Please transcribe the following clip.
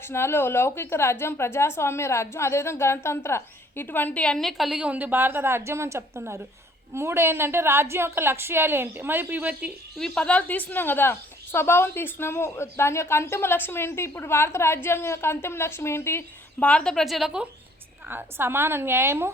లక్షణాలు లౌకిక రాజ్యం, ప్రజాస్వామ్య రాజ్యం, అదేవిధంగా గణతంత్ర, ఇటువంటి అన్నీ కలిగి ఉంది భారత రాజ్యం అని చెప్తున్నారు. మూడు ఏంటంటే రాజ్యం యొక్క లక్ష్యాలు ఏంటి? మరి ఇవి పదాలు తీసుకున్నాం కదా, స్వభావం తీసుకున్నాము, దాని యొక్క అంతిమ లక్ష్యం ఏంటి? ఇప్పుడు భారత రాజ్యాంగం యొక్క అంతిమ లక్ష్యం ఏంటి? భారత ప్రజలకు సమాన న్యాయము.